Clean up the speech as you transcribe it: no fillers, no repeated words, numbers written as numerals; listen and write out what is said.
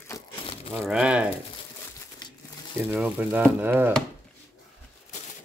All right. Getting it opened on up.